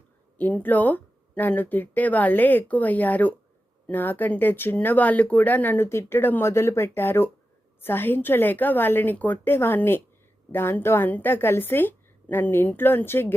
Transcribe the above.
ఇంట్లో నన్ను తిట్టే వాళ్ళే ఎక్కువయ్యారు. నాకంటే చిన్నవాళ్ళు కూడా నన్ను తిట్టడం మొదలుపెట్టారు. సహించలేక వాళ్ళని కొట్టేవాణ్ణి. దాంతో అంతా కలిసి నన్ను ఇంట్లోంచి.